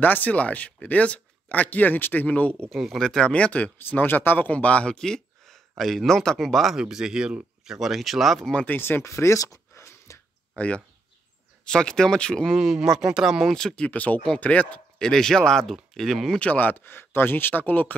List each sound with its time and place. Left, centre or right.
0.0 s speech: left
2.7 s speech: centre
8.5 s speech: left
10.5 s speech: centre
12.5 s speech: centre
13.8 s speech: centre
16.3 s speech: centre